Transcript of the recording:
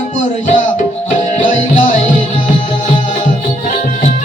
पुरुषा अशी गाई गाईना.